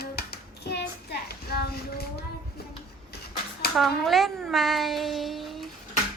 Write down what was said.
แค่จะลองดูว่ามัน ของเล่นใหม่